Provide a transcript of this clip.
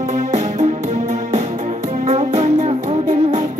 I wanna hold them like.